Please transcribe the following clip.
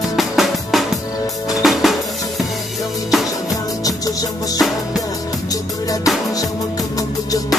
容易就想放弃，就像我说的，追不到的梦想，我根本不就。